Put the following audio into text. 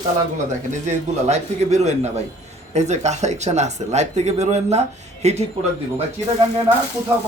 কালারগুলো দেখেন, এই যে এগুলো লাইভ থেকে বেরোয়েন না ভাই, এই যে কালেকশন আছে, লাইভ থেকে বেরোয়েন না, hit hit product দিব ভাই। চিটাগাঙ্গে না কোথাও।